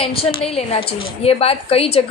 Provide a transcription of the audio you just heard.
Tension नहीं लेना चाहिए। ये बात कई जगह।